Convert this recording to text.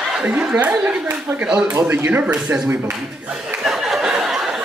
Are you right? Look at that fucking... Oh, the universe says we belong together.